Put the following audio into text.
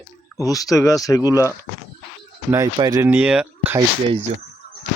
হুস্তে গাছ, এগুলা নাই পাইরে নিয়ে খাইতে আইজ।